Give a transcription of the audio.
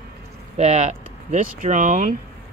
That this drone